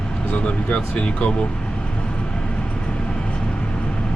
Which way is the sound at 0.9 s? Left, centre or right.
Left.